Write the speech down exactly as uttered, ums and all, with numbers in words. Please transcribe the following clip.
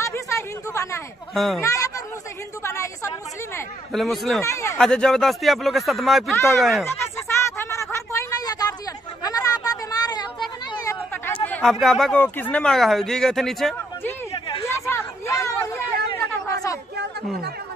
अभी से हिंदू बना है। हाँ। नया पर मुंह से हिंदू बना है, ये सब मुस्लिम है। पहले मुस्लिम। अच्छा, जबरदस्ती आप लोग के साथ मारपीट कर गए हैं। हम लोग के साथ हमारा घर कोई नहीं है गार्जियन, हमारा अब्बा बीमार है, अब देख नहीं है यहाँ पर पटाए थे। आपका अब्बा को किसने मारा है? गिर गए थे नीचे? जी, ये सब ये और ये हम लोग का घर सब। हम्म।